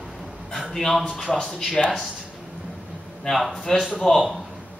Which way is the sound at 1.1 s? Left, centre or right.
Centre.